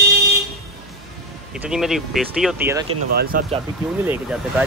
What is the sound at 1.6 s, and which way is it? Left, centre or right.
Speech, centre.